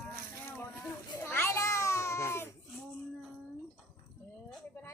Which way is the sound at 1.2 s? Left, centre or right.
Left.